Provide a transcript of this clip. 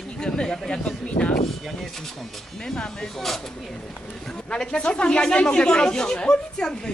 My, jako gmina, Ja nie jestem sądem. My mamy. No ale dlaczego ja nie mogę wejść? Policjant.